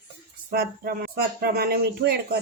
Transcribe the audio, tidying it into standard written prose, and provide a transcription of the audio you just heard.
સ્વાદ પ્રમાણે મીઠું એડ.